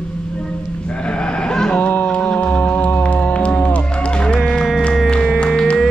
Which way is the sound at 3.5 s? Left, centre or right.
Left.